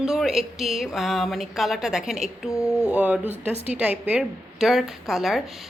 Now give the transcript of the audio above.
সুন্দর একটি মানে কালারটা দেখেন, একটু ডাস্টি টাইপের ডার্ক কালার।